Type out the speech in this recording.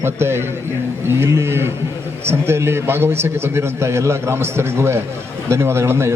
ಮತ್ತೆ ಇಲ್ಲಿ ಸಂತೆಯಲ್ಲಿ ಭಾಗವಹಿಸೋಕ್ಕೆ ಬಂದಿರೋಂಥ ಎಲ್ಲ ಗ್ರಾಮಸ್ಥರಿಗೂ ಧನ್ಯವಾದಗಳನ್ನು.